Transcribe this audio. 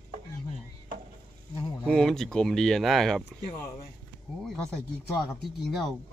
ไม่หู หูมันสิกลมดีอะนะครับ เรียกออกไหม โอ้ย เขาใส่จิ๊กซอว์ครับ ที่จริงแล้ว